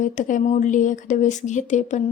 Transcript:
तर काय मोडली एखाद्या वेळेस घेते पण.